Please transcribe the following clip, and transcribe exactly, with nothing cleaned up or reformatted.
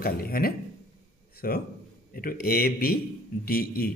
কালি, হয়নে? চ' এইটো A B D E.